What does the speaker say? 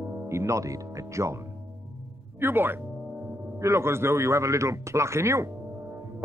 He nodded at John. "You boy, you look as though you have a little pluck in you.